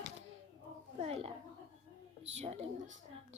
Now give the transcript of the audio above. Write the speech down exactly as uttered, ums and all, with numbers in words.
Böyle. Şöyle göstereceğim.